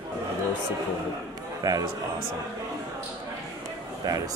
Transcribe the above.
Their support. That is awesome. That is.